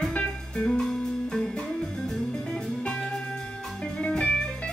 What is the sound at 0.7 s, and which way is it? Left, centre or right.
Music, centre.